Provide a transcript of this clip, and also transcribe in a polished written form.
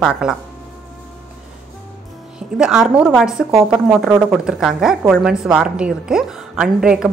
பார்க்கலாம். இது 600 watts copper மோட்டரோட கொடுத்துருக்காங்க. 12 மந்த்ஸ் வாரண்டி இருக்குது. அன்பிரேக்கபிள்.